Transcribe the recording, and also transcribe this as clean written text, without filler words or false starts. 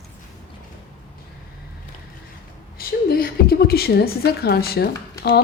Şimdi peki bu kişinin size karşı